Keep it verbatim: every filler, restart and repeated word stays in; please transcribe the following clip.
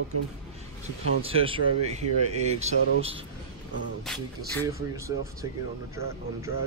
Welcome to come test drive it here at A X Autos. Um, so you can see it for yourself. Take it on the drive on drive.